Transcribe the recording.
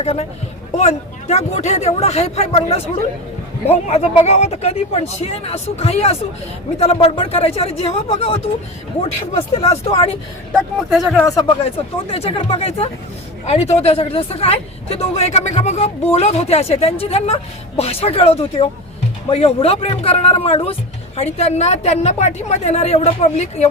का नाही? पण त्या गोठ्यात एवढा हायफाय बंगला सोडून भाऊ माझं बघावं तर कधी पण शेण असू, काही असू, मी त्याला बडबड करायची, अरे जेव्हा बघावं तू गोठ्यात बसलेला असतो. आणि टकमक त्याच्याकडे असं बघायचं, तो त्याच्याकडे बघायचा आणि तो त्याच्याकडे, जसं काय ते दोघं एकामेकामागं बोलत होते असे, त्यांची त्यांना भाषा कळत होती हो. मग एवढं प्रेम करणारा माणूस आणि त्यांना त्यांना पाठिंबा देणार एवढं पब्लिक.